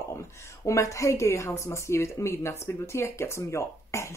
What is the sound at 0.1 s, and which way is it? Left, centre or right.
A woman's voice, left.